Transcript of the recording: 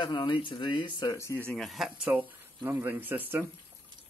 On each of these, so it's using a heptal numbering system.